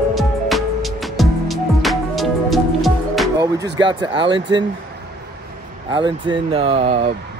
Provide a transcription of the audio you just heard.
Oh, we just got to Allenton. Allenton.